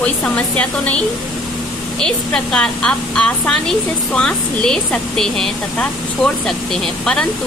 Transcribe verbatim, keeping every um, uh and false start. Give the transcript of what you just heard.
कोई समस्या तो नहीं। इस प्रकार आप आसानी से श्वास ले सकते हैं तथा छोड़ सकते हैं, परंतु।